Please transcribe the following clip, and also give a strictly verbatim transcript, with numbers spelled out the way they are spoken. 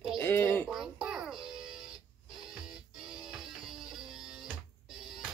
And